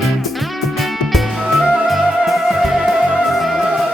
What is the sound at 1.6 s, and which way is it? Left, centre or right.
Music, centre.